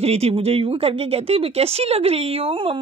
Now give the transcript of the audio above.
रही थी मुझे यूं करके, कहती मैं कैसी लग रही हूँ।